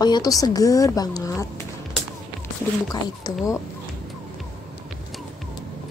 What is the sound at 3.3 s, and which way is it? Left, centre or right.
Speech, centre.